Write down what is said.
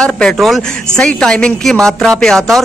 Petrol सही timing की मात्रा पे आता है। और